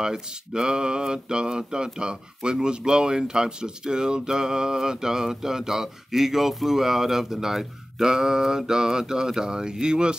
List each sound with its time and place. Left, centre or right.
0.0 s mantra: centre